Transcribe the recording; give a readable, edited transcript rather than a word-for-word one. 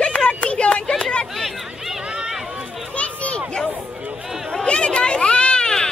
Good directing, Dylan. Good directing. Yes. Get it, guys.